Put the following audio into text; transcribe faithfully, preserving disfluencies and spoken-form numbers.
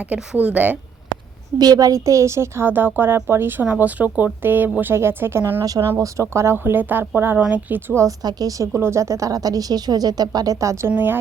নাকের ফুল দেয়। বিয়ে বাড়িতে এসে খাওয়া দাওয়া করার পরই সোনাবস্ত্র করতে বসে গেছে, কেননা সোনাবস্ত্র করা হলে তারপর আর অনেক রিচুয়ালস থাকে, সেগুলো যাতে তাড়াতাড়ি শেষ হয়ে যেতে পারে তার জন্যই।